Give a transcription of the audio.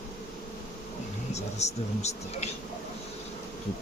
Зараз дивимось так. Тут.